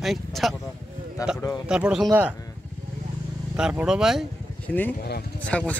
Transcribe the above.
Ai, tarpodo songda? Tarpodo bai sini sak.